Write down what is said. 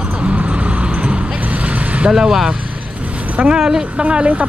Dalawa. Tanghaling.